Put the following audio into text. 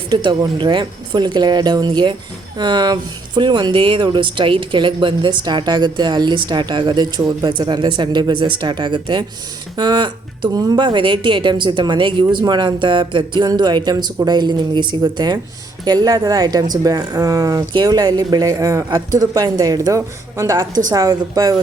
Left ತೊಗೊಂಡ್ರೆ full ಕೆಳಗಡೆ ಡೌನ್ಗೆ full ಒಂದೇ ರೋಡು ಸ್ಟ್ರೈಟ್ ಕೆಳಗೆ ಬಂದರೆ ಸ್ಟಾರ್ಟ್ ಆಗುತ್ತೆ. ಅಲ್ಲಿ ಸ್ಟಾರ್ಟ್ ಆಗೋದು ಚೋರ್ ಬಜಾರ್, ಅಂದರೆ ಸಂಡೇ ಬಜಾರ್ ಸ್ಟಾರ್ಟ್ ಆಗುತ್ತೆ. ತುಂಬ ವೆರೈಟಿ ಐಟಮ್ಸ್ ಇರುತ್ತೆ. ಮನೆಗೆ ಯೂಸ್ ಮಾಡೋಂಥ ಪ್ರತಿಯೊಂದು ಐಟಮ್ಸ್ ಕೂಡ ಇಲ್ಲಿ ನಿಮಗೆ ಸಿಗುತ್ತೆ. ಎಲ್ಲ ಥರ ಐಟಮ್ಸ್ ಕೇವಲ ಇಲ್ಲಿ ಬೆಳೆ 10 ರೂಪಾಯಿಂದ ಹಿಡಿದು ಒಂದು 10,000 ರೂಪಾಯಿ.